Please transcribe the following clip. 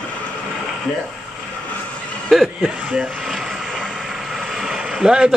لا. لا. لا.